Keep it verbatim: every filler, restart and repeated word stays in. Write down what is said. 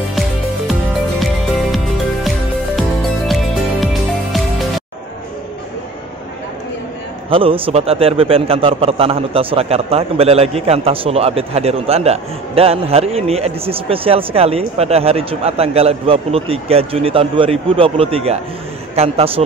Halo Sobat A T R B P N Kantor Pertanahan Kota Surakarta, kembali lagi Kanta Solo Update hadir untuk Anda. Dan hari ini edisi spesial sekali pada hari Jumat tanggal dua puluh tiga Juni tahun dua ribu dua puluh tiga. Kanta Solo